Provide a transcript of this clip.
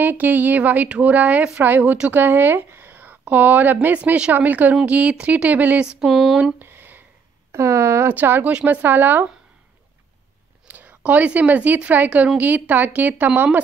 कि ये वाइट हो रहा है, फ्राई हो चुका है। और अब मैं इसमें शामिल करूँगी 3 टेबल स्पून अचार गोश्त मसाला और इसे मज़ीद फ्राई करूँगी ताकि तमाम।